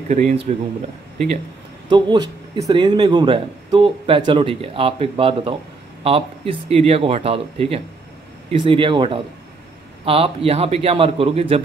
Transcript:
एक रेंज पे घूम रहा है, ठीक है। तो वो इस रेंज में घूम रहा है, तो चलो ठीक है, आप एक बात बताओ, आप इस एरिया को हटा दो, ठीक है, इस एरिया को हटा दो, आप यहाँ पे क्या मार्क करोगे, जब